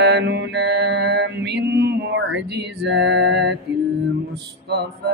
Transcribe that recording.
من معجزات المصطفى.